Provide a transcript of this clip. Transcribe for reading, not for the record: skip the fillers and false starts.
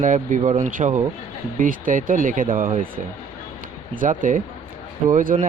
বিবরণ সহ বিস্তারিত লিখে দেওয়া হয়েছে, যাতে প্রয়োজনে।